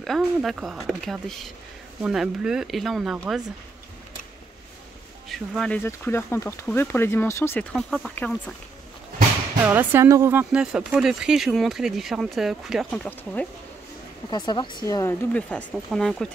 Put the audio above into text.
Ah d'accord, regardez. On a bleu et là on a rose. Je vais voir les autres couleurs qu'on peut retrouver. Pour les dimensions, c'est 33 par 45. Alors là, c'est 1,29 € pour le prix. Je vais vous montrer les différentes couleurs qu'on peut retrouver. Donc à savoir que c'est double face. Donc on a un côté.